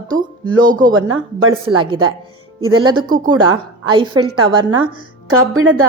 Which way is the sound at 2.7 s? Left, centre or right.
Centre.